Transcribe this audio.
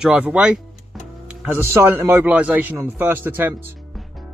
Drive away. Has a silent immobilization on the first attempt.